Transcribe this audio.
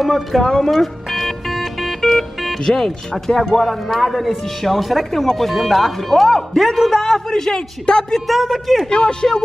Calma, calma. Gente, até agora nada nesse chão. Será que tem alguma coisa dentro da árvore? Oh! Dentro da árvore, gente! Tá pitando aqui! Eu achei alguma